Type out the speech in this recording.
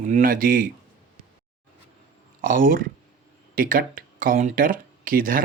ఉన్నది? ఔర్ ticket counter కిధర్?